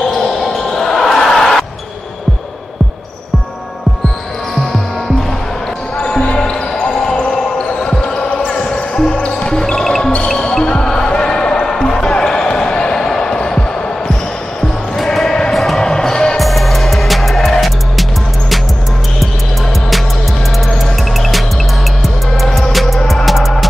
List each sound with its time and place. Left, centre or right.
0.4 s basketball bounce: centre
5.9 s basketball bounce: left
9.1 s music: left
10.2 s basketball bounce: centre
15.0 s music: centre
15.9 s music: centre
16.3 s music: centre
22.0 s music: centre